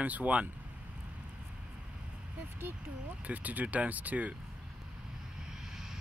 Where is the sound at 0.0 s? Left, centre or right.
Centre.